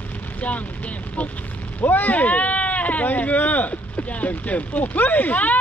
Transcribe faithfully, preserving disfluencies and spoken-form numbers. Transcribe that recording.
じゃんけんぽん。おい、フライング。じゃんけんぽん。おい。